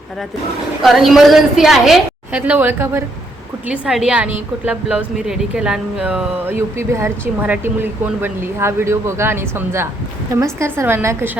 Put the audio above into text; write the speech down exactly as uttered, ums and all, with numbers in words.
रात्री, कारण इमर्जन्सी आहे. ह्यातलं ओळखा बरं, कुठली साडी आणि कुठला ब्लाऊज मी रेडी केला आणि यू पी बिहारची मराठी मुलगी कोण बनली, हा व्हिडिओ बघा आणि समजा. नमस्कार सर्वांना, कशा?